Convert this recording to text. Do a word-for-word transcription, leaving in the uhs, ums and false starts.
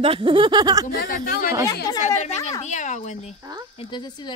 Como también a veces duermen el día, va, Wendy. ¿Ah? Entonces si